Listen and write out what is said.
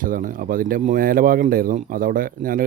അപ്പോൾ അതിന്റെ മേലെ ഭാഗം ഉണ്ടായിരുന്നു, അതവിടെ ഞാൻ.